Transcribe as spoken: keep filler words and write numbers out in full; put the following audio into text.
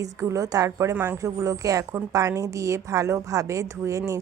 পিসগুলো। তারপরে মাংসগুলোকে এখন পানি দিয়ে ভালোভাবে ধুয়ে নিচ্ছি।